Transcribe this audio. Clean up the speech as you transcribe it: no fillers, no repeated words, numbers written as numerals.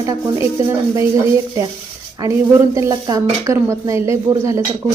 टाकून एक तर नणंदबाई घरी एकट्या आणि वरून त्यांना काम करमत नाही, लय बोर झाल्यासारखं.